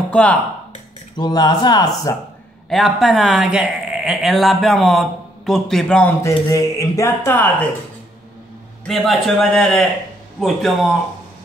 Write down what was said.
Qua sulla salsa e appena che l'abbiamo tutti pronti impiattati, vi faccio vedere l'ultimo.